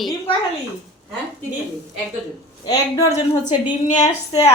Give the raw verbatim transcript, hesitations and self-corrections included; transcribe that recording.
ডিম কয় হালি? হ্যাঁ, এক ডজন। এক ডজন হচ্ছে ডিম নিয়ে আসছে।